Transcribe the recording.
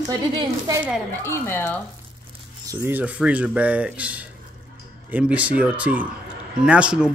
But it didn't say that in the email. So these are freezer bags. NBCOT, National